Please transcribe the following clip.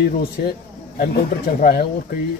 रोज से एनकाउंटर चल रहा है और कई।